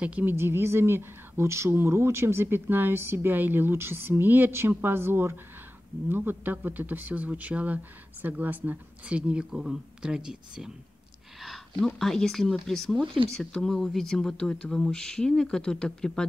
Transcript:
Такими девизами: «Лучше умру, чем запятнаю себя», или «Лучше смерть, чем позор». Ну, вот так вот это все звучало согласно средневековым традициям. Ну, а если мы присмотримся, то мы увидим вот у этого мужчины, который так преподносит.